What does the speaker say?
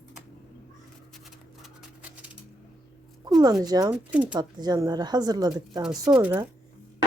Kullanacağım tüm patlıcanları hazırladıktan sonra.